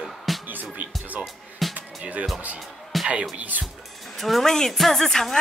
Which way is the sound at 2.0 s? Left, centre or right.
Right.